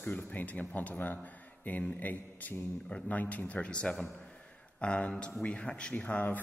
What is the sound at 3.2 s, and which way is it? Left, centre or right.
A man's voice, left.